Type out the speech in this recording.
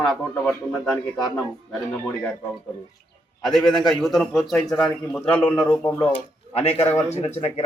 అకౌంట్లో పడుతున్న దానికి కారణం నరేంద్ర మోడీ గారి ప్రభుత్వమే. అదేవిధంగా యువతను ప్రోత్సహించడానికి ముద్రా లోన్ల రూపంలో అనేక రకాల చిన్న చిన్న.